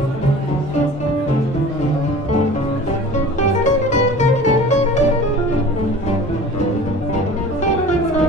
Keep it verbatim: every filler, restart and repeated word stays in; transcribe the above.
(no speech)